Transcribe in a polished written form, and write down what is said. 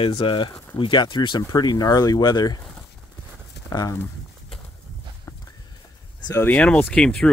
We got through some pretty gnarly weather. So the animals came through.